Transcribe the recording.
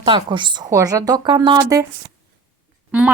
Також схожа до Канади.